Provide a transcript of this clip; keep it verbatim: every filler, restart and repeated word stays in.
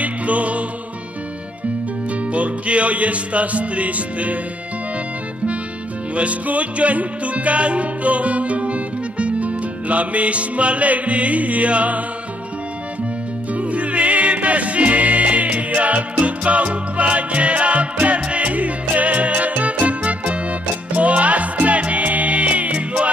Porque hoy estás triste, no escucho en tu canto la misma alegría. Dime si a tu compañera perdiste o has venido.